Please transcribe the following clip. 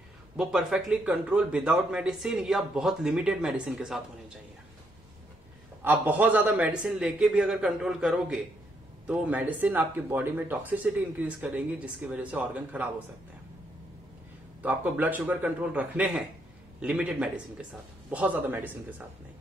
वो perfectly control without medicine या बहुत लिमिटेड मेडिसिन के साथ होने चाहिए। आप बहुत ज्यादा मेडिसिन लेके भी अगर कंट्रोल करोगे तो मेडिसिन आपकी बॉडी में टॉक्सिसिटी इंक्रीज करेंगी, जिसकी वजह से ऑर्गन खराब हो सकते हैं। तो आपको blood sugar control रखने हैं लिमिटेड मेडिसिन के साथ, बहुत ज्यादा मेडिसिन के साथ नहीं।